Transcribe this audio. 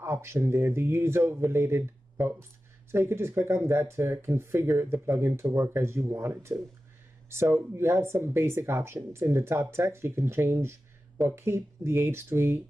Option there, the Yuzo related post. So you could just click on that to configure the plugin to work as you want it to. So you have some basic options. In the top text, you can change or keep the H3.